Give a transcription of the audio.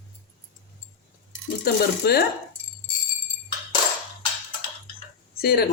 உளுத்தம்பருப்பு, சீரகம்.